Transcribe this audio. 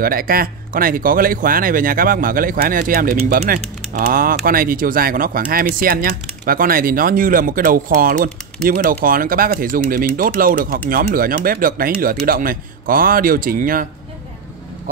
Đại ca. Con này thì có cái lẫy khóa này, về nhà các bác mở cái lẫy khóa này cho em để mình bấm này. Đó, con này thì chiều dài của nó khoảng 20 cm nhá. Và con này thì nó như là một cái đầu khò luôn, như một cái đầu khò nên các bác có thể dùng để mình đốt lâu được hoặc nhóm lửa nhóm bếp được, đánh lửa tự động này, có điều chỉnh.